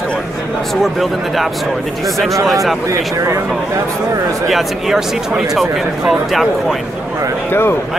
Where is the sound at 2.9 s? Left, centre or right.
Right.